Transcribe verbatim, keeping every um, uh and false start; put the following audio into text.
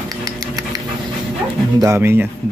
Ang dami niya.